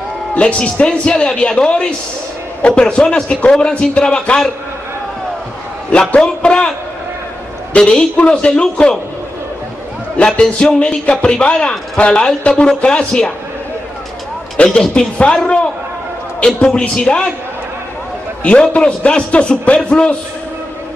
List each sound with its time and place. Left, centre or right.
0.3 s a man's voice: centre
5.9 s a man's voice: centre
7.7 s a man's voice: centre
10.1 s a man's voice: centre
14.6 s a man's voice: centre
18.4 s a man's voice: centre